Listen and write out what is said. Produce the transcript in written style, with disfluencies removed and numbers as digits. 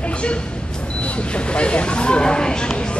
She took my.